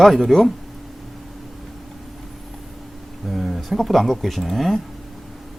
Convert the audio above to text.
이더리움. 네, 생각보다 안 갖고 계시네.